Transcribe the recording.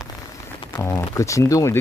그 진동을